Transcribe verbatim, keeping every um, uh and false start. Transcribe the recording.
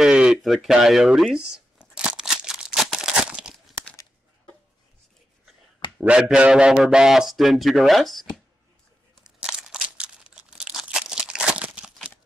For the Coyotes. Red parallel for Boston, Tuukka Rask.